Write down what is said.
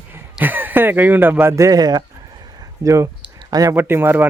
કયું બાંધે હે. જો અહીંયા પટ્ટી મારવાની.